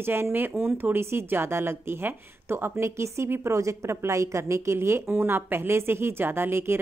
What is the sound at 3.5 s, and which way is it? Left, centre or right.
A woman's voice, right.